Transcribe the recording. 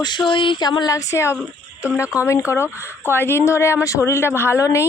অবশ্যই কেমন লাগছে তোমরা কমেন্ট করো। কয়দিন ধরে আমার শরীরটা ভালো নেই।